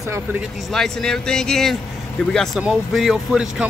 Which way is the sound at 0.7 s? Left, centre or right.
Centre.